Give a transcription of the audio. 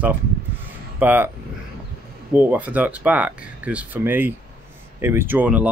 Stuff. But water off a duck's back, because for me, it was drawing a